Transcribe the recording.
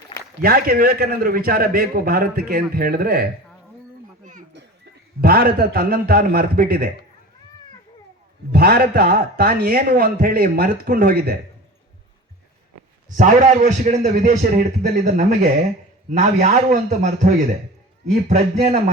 ಯಾಕೆ ವಿವೇಕಾನಂದರು ವಿಚಾರ ಬೇಕು ಭಾರತಕ್ಕೆ ಅಂತ ಹೇಳಿದ್ರೆ, ಭಾರತ ತನ್ನನ್ನು ತಾನು ಮರೆತು ಬಿಟ್ಟಿದೆ. ಭಾರತ ತಾನು ಏನು ಅಂತ ಹೇಳಿ ಮರೆತ್ಕೊಂಡು ಹೋಗಿದೆ. ಸಾವಿರಾರು ವರ್ಷಗಳಿಂದ ವಿದೇಶಿಯರ ಹಿಡಿತದಲ್ಲಿದ್ದ ನಮಗೆ ನಾವು ಯಾರು ಅಂತ ಮರೆತು ಹೋಗಿದೆ. ಈ ಪ್ರಜ್ಞೆನ.